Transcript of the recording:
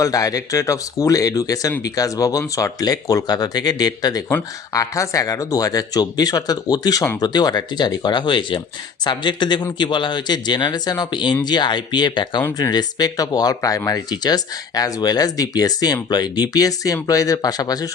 Directorate of School Education, Bikash Bhavan, Salt Lake, Kolkata থেকে। ডেটটা দেখুন 28/11/2024, অর্থাৎ অতি সম্প্রতি অর্ডারটি জারি করা হয়েছে। সাবজেক্টে দেখুন কি বলা হয়েছে, Generation of NGIPF account in respect of all primary teachers as well as DPSC employee. DPSC এমপ্লয়ীদের পাশাপাশি।